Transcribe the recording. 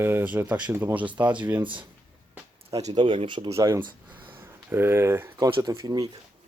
Że tak się to może stać, więc słuchajcie, dobra, nie przedłużając, kończę ten filmik.